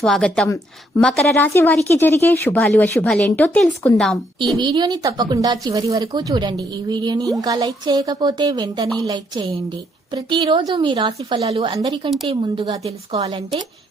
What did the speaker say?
స్వాగతం. మకర రాశి వారికి జరిగే శుభాలు అశుభాలేంటో తెలుసుకుందాం. ఈ వీడియోని తప్పకుండా చివరి వరకు చూడండి. ఈ వీడియోని ఇంకా లైక్ చేయకపోతే వెంటనే లైక్ చేయండి. ప్రతిరోజు మీ రాశి ఫలాలు అందరికంటే ముందుగా తెలుసుకోవాలంటే